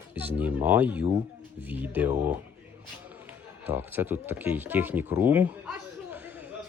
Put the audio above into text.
Знімаю відео. Так, це тут такий технік рум.